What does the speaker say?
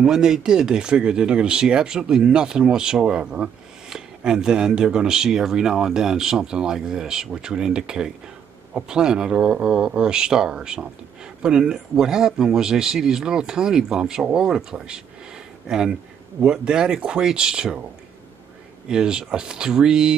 When they did, they figured they're going to see absolutely nothing whatsoever, and then they're going to see every now and then something like this, which would indicate a planet or a star or something. But what happened was they see these little tiny bumps all over the place. And what that equates to is a 3